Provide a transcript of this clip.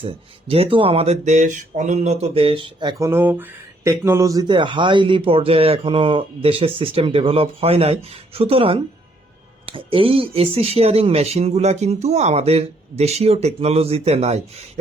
যেহেতু আমাদের দেশ অনুন্নত দেশ, এখনও টেকনোলজিতে হাইলি পর্যায়ে এখনও দেশের সিস্টেম ডেভেলপ হয় নাই, সুতরাং এই এসি শেয়ারিং মেশিনগুলা কিন্তু আমাদের দেশীয় টেকনোলজিতে নাই।